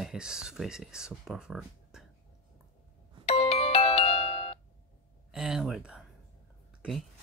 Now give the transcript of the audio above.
His face is so perfect. And we're done. Okay.